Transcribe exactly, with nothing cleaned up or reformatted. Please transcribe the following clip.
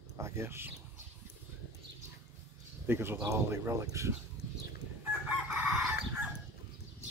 I guess, because of the holy relics.